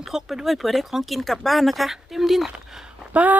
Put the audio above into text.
พกไปด้วยเผื่อได้ของกินกลับบ้านนะคะ เต็มดิน ป้า